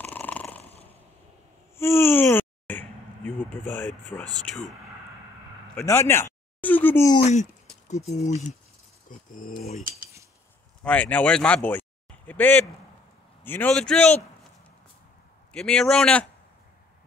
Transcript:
You will provide for us too. But not now. Good boy. Good boy. Good boy. All right, now where's my boy? Hey, babe. You know the drill. Give me a Rona.